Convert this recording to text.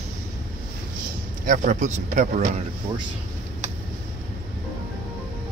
After I put some pepper on it, of course.